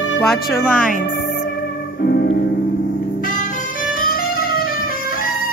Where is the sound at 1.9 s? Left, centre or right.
Left.